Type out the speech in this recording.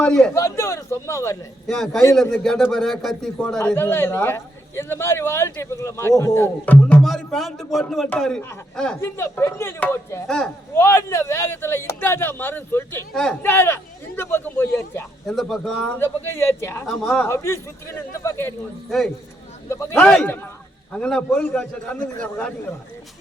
மாதிரியே. வந்தவர் சும்மா வரல. ஏன் கையில இருந்து கெட்ட பாரு, கத்தி கோடாரி? அதெல்லாம் இல்லைங்க. இந்த மாதிரி வாழ்க்கை. ஓஹோ, உன்ன மாதிரி பேண்ட் போட்டுன்னு வந்துட்டாரு. இந்த பெண்ணெலி ஓட்ட ஓடின வேகத்துல இந்த மரம் சொல்லிட்டு நேரா இந்த பக்கம் போய் ஏறிச்சா. எந்த பக்கம்? இந்த பக்கம் ஏறிச்சா. ஆமா. அப்படியே சுத்திக்கின்னு இந்த பக்கம் ஏறி வந்து. ஏய். இந்த பக்கம் ஏய். ஏறிச்சாமா. அங்க பொருள் காட்சி நடந்துக்கு காட்டிக்கிறான்.